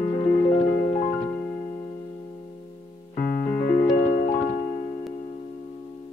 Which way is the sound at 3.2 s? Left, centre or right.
Left.